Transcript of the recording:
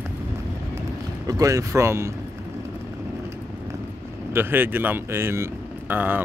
We're going from The Hague in